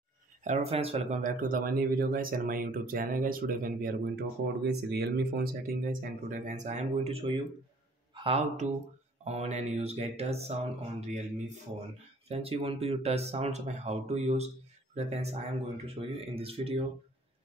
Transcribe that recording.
Hello friends, welcome back to the one new video guys and my YouTube channel guys. Today when we are going to talk about guys Realme phone setting guys, and today friends I am going to show you how to on and use guys touch sound on Realme phone. Friends, you want to use touch sound, so how to use, today friends I am going to show you in this video.